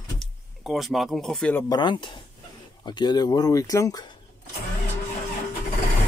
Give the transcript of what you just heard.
Kom ons maak hom gou vir julle brand. Ek julle hoor hoe hy klink.